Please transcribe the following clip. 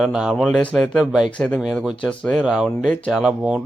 Normal days లో అయితే bikes అయితే మీదకి వచ్చేస్తాయి, రావండి. చాలా బాగుంటుంది.